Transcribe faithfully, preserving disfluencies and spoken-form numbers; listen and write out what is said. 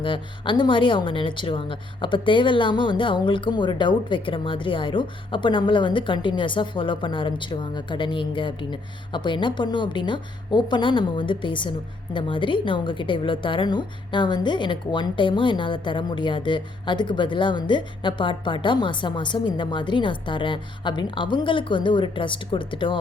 அந்த மாதிரி அவங்க நினச்சிருவாங்க. அப்போ தேவையில்லாமல் வந்து அவங்களுக்கும் ஒரு டவுட் வைக்கிற மாதிரி ஆயிரும். அப்போ நம்மளை வந்து கண்டினியூஸாக ஃபாலோ பண்ண ஆரம்பிச்சிருவாங்க, கடன் எங்கே அப்படின்னு. அப்போ என்ன பண்ணும் அப்படின்னா, ஓப்பனாக நம்ம வந்து பேசணும். இந்த மாதிரி நான் உங்ககிட்ட இவ்வளோ தரணும், நான் வந்து எனக்கு ஒன் டைமாக என்னால் தர முடியாது, அதுக்கு பதிலாக வந்து நான் பார்ட் பார்ட்டாக மாதம் மாதம் இந்த மாதிரி நான் தரேன் அப்படின்னு அவங்களுக்கு வந்து ஒரு ட்ரஸ்ட் கொடுத்துட்டோம்.